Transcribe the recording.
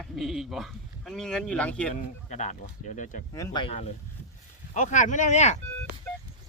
มีอีกบ่ มันมีเงินอยู่หลังเขต เงินกระดาษวะเดี๋ยวจะ เงินใบ เลย เอาขาดไหมเนี่ย